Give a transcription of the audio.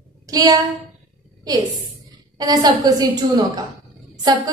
Clear? Yes. എന്നാൽ sub question 2 നോക്കാം. Sub